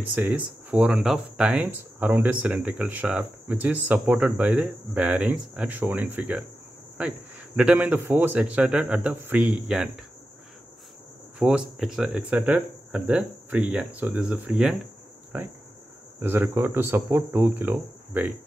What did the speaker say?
It says 4.5 times around a cylindrical shaft which is supported by the bearings as shown in figure, right? Determine the force exerted at the free end. Force exerted at the free end. So this is the free end, right? This is required to support 2 kilo weight.